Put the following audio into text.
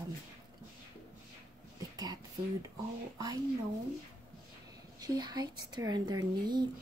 The cat food. Oh, I know. She hides there underneath.